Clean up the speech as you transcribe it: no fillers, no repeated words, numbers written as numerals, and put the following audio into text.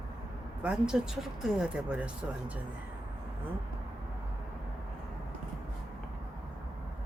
완전 초록등이가 돼버렸어, 완전히. 응?